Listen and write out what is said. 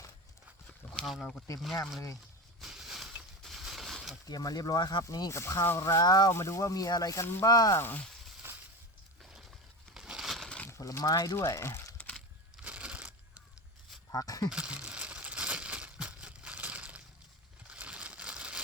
กับข้าวเราก็เต็มง่ามเลย เราเตรียมมาเรียบร้อยครับ นี่กับข้าวเรามาดูว่ามีอะไรกันบ้าง มีผลไม้ด้วย ผัก